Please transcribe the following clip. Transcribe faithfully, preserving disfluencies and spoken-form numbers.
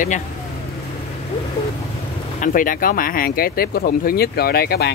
Tiếp nha. Anh Phi đã có mã hàng kế tiếp của thùng thứ nhất rồi đây các bạn.